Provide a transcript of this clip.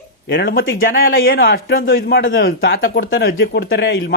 ಎರಡು ಮತ್ತೆ ಈಗ ಜನ ಎಲ್ಲ ಏನು ಅಷ್ಟೊಂದು ಇದು ಮಾಡೋದು, ತಾತ ಕೊಡ್ತಾನೆ, ಅಜ್ಜಿ ಕೊಡ್ತಾರೆ ಇಲ್ಲಿ.